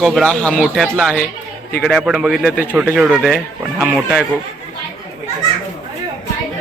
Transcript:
Cobra हा मोठ्यातला आहे. तिकडे आपण बघितलं ते छोटे छोटे होते, पण हा मोठा आहे खूप.